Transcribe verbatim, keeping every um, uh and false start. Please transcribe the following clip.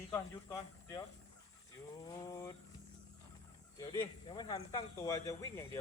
ก่อนหยุดก่อน เดี๋ยว หยุด เดี๋ยวดิ ยังไม่ทันตั้งตัวจะวิ่งอย่างเดียว